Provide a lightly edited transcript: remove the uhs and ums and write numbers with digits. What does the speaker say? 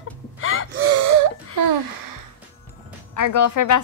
Our goal for Best